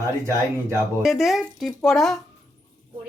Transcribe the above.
বাড়ি যাইনি, যাবো। দে টিপ পড়া।